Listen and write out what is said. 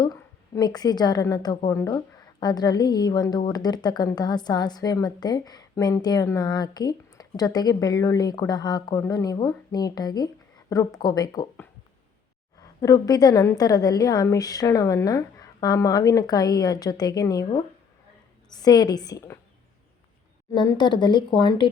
Mixie ಜಾರನ್ನು ತಗೊಂಡು ಅದರಲ್ಲಿ ಈ ಒಂದು ಹುರಿದಿರ್ತಕ್ಕಂತಹ ಸಾಸಿವೆ ಮತ್ತು ಮೆಂತ್ಯವನ್ನು ಹಾಕಿ, ಜೊತೆಗೆ ಬೆಳ್ಳುಳ್ಳಿ ಕೂಡ ಹಾಕ್ಕೊಂಡು ನೀವು ನೀಟಾಗಿ ರುಬ್ಕೋಬೇಕು. ರುಬ್ಬಿದ ನಂತರದಲ್ಲಿ ಆ ಮಿಶ್ರಣವನ್ನು ಆ ಮಾವಿನಕಾಯಿಯ ಜೊತೆಗೆ ನೀವು ಸೇರಿಸಿ. ನಂತರದಲ್ಲಿ ಕ್ವಾಂಟಿಟಿ.